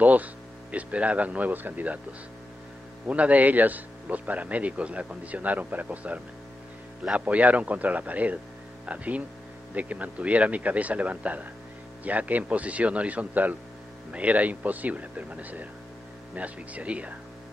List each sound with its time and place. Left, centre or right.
0.0 s a man's voice: right
3.1 s a man's voice: centre